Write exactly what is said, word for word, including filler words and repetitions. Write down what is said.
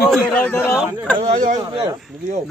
Ayo, ayo, ayo, ayo.